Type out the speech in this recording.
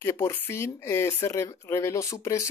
Que por fin se reveló su precio.